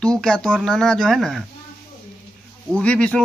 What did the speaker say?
तू क्या तोहर नाना जो है ना, वो भी विष्णु।